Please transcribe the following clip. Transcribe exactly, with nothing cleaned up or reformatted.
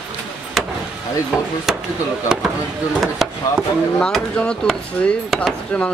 খালি গোশের সাথে তো লোক মানুষজন সব মানুষজন তুলছি ফার্স্টে।